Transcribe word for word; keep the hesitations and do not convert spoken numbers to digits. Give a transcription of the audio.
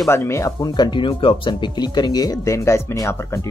बाद में अपन कंटिन्यू के ऑप्शन पे क्लिक करेंगे। Then guys मैंने यहाँ पर कंटिन्यू।